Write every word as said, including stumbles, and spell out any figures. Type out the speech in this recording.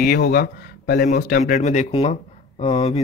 ये होगा, पहले मैं उस टेम्पलेट में देखूंगा।